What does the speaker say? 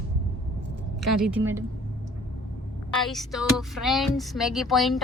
કાં રીતિ madam? Guys, તો friends, Maggi point.